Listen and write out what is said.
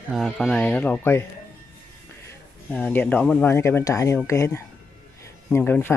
Con này rất là ok. Điện đóm vẫn vào, những cái bên trái thì ok hết, nhưng cái bên phải.